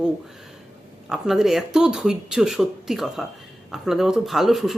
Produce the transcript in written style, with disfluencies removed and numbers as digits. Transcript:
আপনাদের এত ধৈর্য, সত্যি কথা, আপনাদের মতো ভালো শ্বশুর।